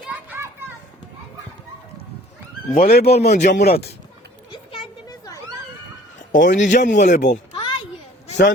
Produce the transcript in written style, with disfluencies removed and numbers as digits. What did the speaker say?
Voleybol mu oynayacağım Murat? Biz kendimiz oynayalım. Oynayacağım mı voleybol? Hayır. Sen